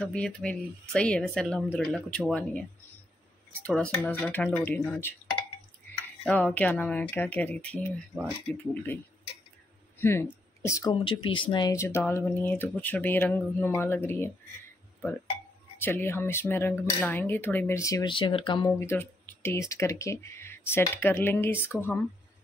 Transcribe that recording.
तबीयत मेरी सही है वैसे, अल्हम्दुलिल्लाह, कुछ हुआ नहीं है। थोड़ा सा नज़ला ठंड हो रही है ना आज। क्या नाम है, क्या कह रही थी, बात भी भूल गई। इसको मुझे पीसना है। जो दाल बनी है तो कुछ बेरंग नुमा लग रही है, पर चलिए हम इसमें रंग मिलाएंगे। थोड़ी मिर्ची विर्ची अगर कम होगी तो टेस्ट करके सेट कर लेंगे इसको हम।